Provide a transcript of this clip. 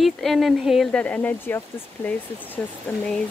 Breathe in, inhale that energy of this place. It's just amazing.